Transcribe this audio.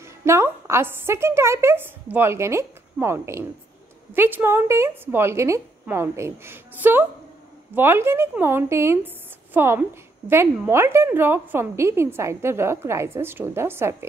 Now our second type is volcanic mountains. Which mountains? Volcanic mountains. So volcanic mountains formed when molten rock from deep inside the rock rises to the surface.